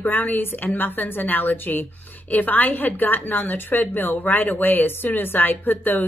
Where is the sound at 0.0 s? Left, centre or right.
Left.